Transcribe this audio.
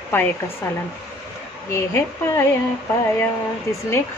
पाए का सालन। ये है पाया, पाया जिसने।